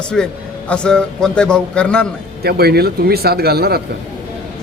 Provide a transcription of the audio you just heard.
फसवेल असं कोणताही भाऊ करणार नाही. त्या बहिणीला तुम्ही साथ घालणार आहात का?